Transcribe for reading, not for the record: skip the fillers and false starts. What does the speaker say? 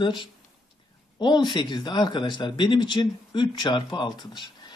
18'de arkadaşlar benim için 3 çarpı 6'dır.